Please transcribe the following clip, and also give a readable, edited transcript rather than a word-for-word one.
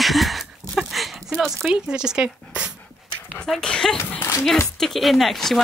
Does it not squeak? Does it just go? It's like you're going to stick it in there because you want.